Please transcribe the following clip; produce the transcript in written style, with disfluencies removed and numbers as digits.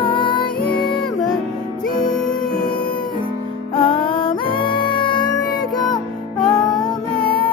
Images. America, America.